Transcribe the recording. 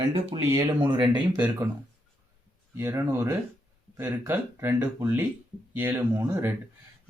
2.732ஐயும் பெருக்கணும். 200 பெருக்கல் 2.732.